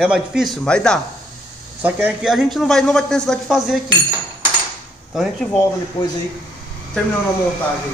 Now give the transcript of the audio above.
É mais difícil? Mas dá. Só que aqui a gente não vai ter necessidade de fazer aqui. Então a gente volta depois aí, terminando a montagem.